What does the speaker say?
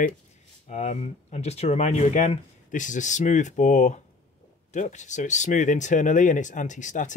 And just to remind you again, this is a smoothbore duct, so it's smooth internally and it's anti-static.